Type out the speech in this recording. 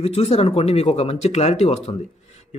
ఇవి చూసారనుకోండి, మీకు ఒక మంచి క్లారిటీ వస్తుంది.